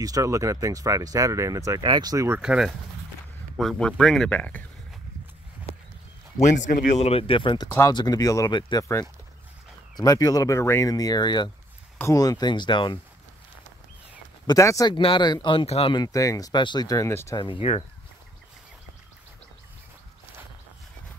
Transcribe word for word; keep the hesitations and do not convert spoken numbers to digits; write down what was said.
You start looking at things Friday, Saturday, and it's like, actually, we're kinda, we're, we're bringing it back. Wind's gonna be a little bit different. The clouds are gonna be a little bit different. There might be a little bit of rain in the area, cooling things down. But that's like not an uncommon thing, especially during this time of year.